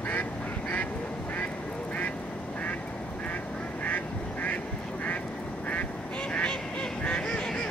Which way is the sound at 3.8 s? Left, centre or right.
Left.